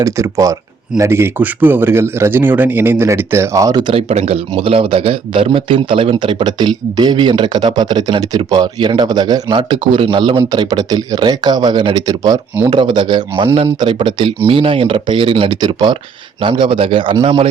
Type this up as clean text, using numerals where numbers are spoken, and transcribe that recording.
நடித்திருப்பார். நடிகை குஷ்பு அவர்கள் ரஜினியுடன் இணைந்து நடித்த 6 திரைப்படங்கள். முதலாவதாக தர்மத்தின் தலைவன் திரைப்படத்தில் தேவி என்ற கதாபாத்திரத்தில் நடித்திருப்பார். இரண்டாவதாக நாட்டுக்கு ஒரு நல்லவன் திரைப்படத்தில் ரேகாவாக நடித்திருப்பார். மூன்றாவதாக மன்னன் திரைப்படத்தில் மீனா என்ற பெயரில் நடித்திருப்பார். நான்காவதாக அண்ணாமலை.